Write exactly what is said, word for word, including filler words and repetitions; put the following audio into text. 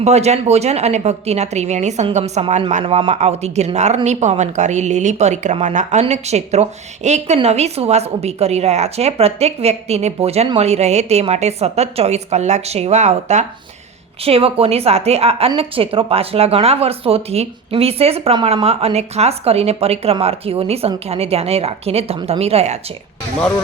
ભજન, ભોજન અને ભક્તિના ત્રિવેણી સંગમ સમાન માનવામાં આવતી ગિરનારની પાવનકારી લીલી પરિક્રમાના અન્ન ક્ષેત્રો એક નવી સુવાસ ઊભી કરી રહ્યા છે. પ્રત્યેક વ્યક્તિને ભોજન મળી રહે તે માટે સતત ચોવીસ કલાક સેવા આવતા સેવકોની સાથે આ અન્ન ક્ષેત્રો પાછલા ઘણા વર્ષોથી વિશેષ પ્રમાણમાં અને ખાસ કરીને પરિક્રમાર્થીઓની સંખ્યાને ધ્યાને રાખીને ધમધમી રહ્યા છે. મારું.